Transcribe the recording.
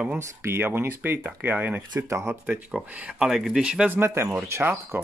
On spí a oni spí taky, já je nechci tahat teďko. Ale když vezmete morčátko,